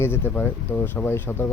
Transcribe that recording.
যেতে পারে। তো সবাই সতর্ক।